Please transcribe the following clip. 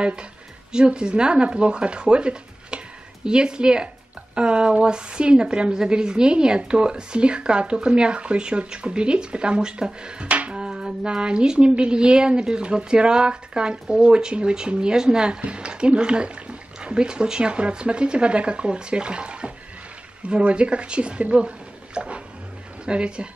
Желтизна, она плохо отходит. Если у вас сильно прям загрязнение, то слегка, только мягкую щеточку берите, потому что на нижнем белье, на бюстгальтерах ткань очень-очень нежная, и нужно быть очень аккуратным. Смотрите, вода какого цвета. Вроде как чистый был. Смотрите.